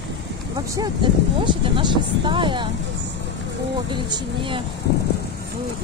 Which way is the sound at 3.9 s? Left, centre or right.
Centre.